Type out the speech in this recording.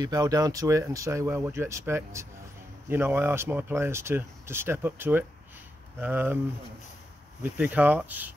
You bow down to it and say, well, what do you expect? You know, I ask my players to step up to it with big hearts.